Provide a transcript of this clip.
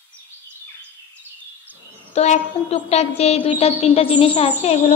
তো এখন টুকটাক যে দুইটা তিনটা জিনিস আছে এগুলো।